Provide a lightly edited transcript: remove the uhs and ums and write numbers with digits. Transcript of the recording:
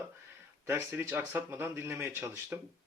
Dersleri hiç aksatmadan dinlemeye çalıştım.